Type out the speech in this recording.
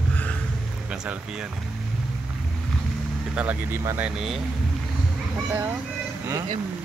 Bukan Selvia nih. Kita lagi di mana ini? Hotel. Hmm?